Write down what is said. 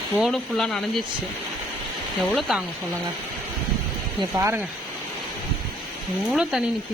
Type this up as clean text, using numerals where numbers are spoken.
ஓடும் ஃபுல்லாக நனைஞ்சிச்சு. எவ்வளோ தாங்கும் சொல்லுங்கள். இங்கே பாருங்கள், எவ்வளோ தண்ணி நிற்கிது.